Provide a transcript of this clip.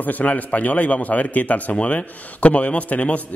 Profesional española y vamos a ver qué tal se mueve. Como vemos, tenemos